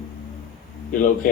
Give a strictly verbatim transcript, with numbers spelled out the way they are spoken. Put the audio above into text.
You're located.